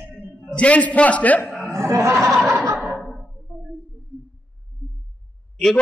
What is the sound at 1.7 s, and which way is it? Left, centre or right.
Speech, right.